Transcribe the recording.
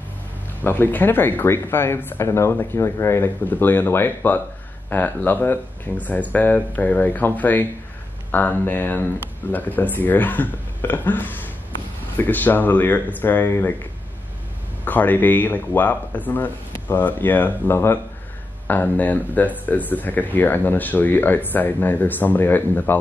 Lovely, kind of very Greek vibes, I don't know, like you like very like with the blue and the white, but love it. King size bed, very, very comfy. And then look at this here. It's like a chandelier. It's very like Cardi B, like WAP, isn't it? But yeah, love it. And then this is the ticket here. I'm going to show you outside now. There's somebody out in the balcony.